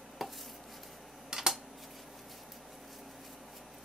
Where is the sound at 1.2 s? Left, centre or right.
Centre.